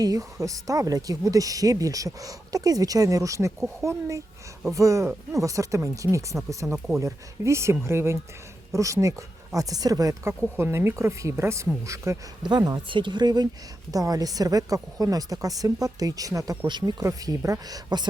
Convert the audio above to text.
Їх ставлять, їх буде ще більше. Такий звичайний рушник кухонний, ну, в асортименті мікс написано колір, 8 гривень. Рушник, а це серветка кухонна мікрофібра, смужки, 12 гривень. Далі серветка кухонна ось така симпатична, також мікрофібра. В